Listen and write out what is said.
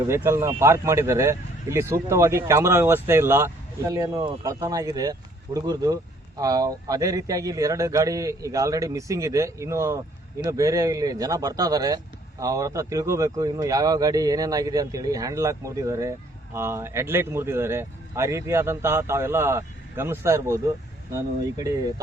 Vehicle ನ park ಮಾಡಿದ್ದಾರೆ. ಇಲ್ಲಿ ಸೂಕ್ತವಾಗಿ ಕ್ಯಾಮೆರಾ ವ್ಯವಸ್ಥೆ ಇಲ್ಲ. ಇಲ್ಲಿ ಏನು ಕಳ್ತನ ಆಗಿದೆ ಹುಡುಗರ್ದು. ಅದೇ ರೀತಿಯಾಗಿ ಇಲ್ಲಿ ಎರಡು ಗಾಡಿ ಈಗ ಆಲ್ರೆಡಿ ಮಿಸ್ಸಿಂಗ್ ಇದೆ. ಇನ್ನು ಬೇರೆ ಇಲ್ಲಿ ಜನ ಬರ್ತಾ ಇದಾರೆ. ಅವ್ರ ಹತ್ರ ತಿಳ್ಕೋಬೇಕು ಇನ್ನು ಯಾವ್ಯಾವ ಗಾಡಿ ಏನೇನಾಗಿದೆ ಅಂತೇಳಿ. Hand lock ಮುರಿದಿದ್ದಾರೆ, headlight ಮುರಿದಿದ್ದಾರೆ. ಆ ರೀತಿಯಾದಂತಹ ತಾವೆಲ್ಲ ಗಮನಿಸ್ತಾ ಇರ್ಬೋದು. ನಾನು ಈ ಕಡೆ.